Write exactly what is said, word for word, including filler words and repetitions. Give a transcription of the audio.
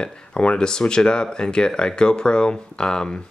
I wanted to switch it up and get a GoPro. Um,